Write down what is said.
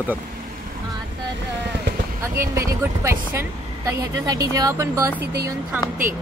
तर again very good question. तर ह्याच्यासाठी जेव्हा पण बस इथे येऊन थांबते.